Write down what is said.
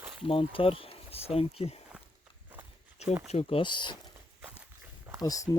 Mantar sanki çok çok az. Aslında.